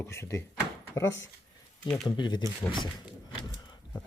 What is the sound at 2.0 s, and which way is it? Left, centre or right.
Speech, left.